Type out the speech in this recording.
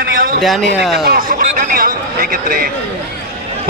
Daniel. এক্ষেত্রে।